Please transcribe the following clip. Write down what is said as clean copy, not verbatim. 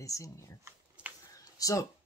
Is in here. So,